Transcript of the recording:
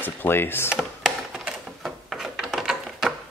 It's a place.